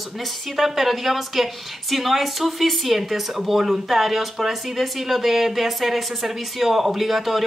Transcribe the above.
Necesitan, pero digamos que si no hay suficientes voluntarios, por así decirlo, de hacer ese servicio obligatorio.